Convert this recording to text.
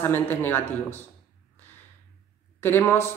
Negativos. Queremos